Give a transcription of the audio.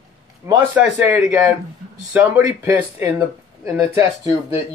Must I say it again? Somebody pissed in the test tube that